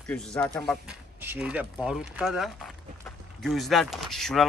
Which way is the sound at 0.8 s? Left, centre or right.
Centre.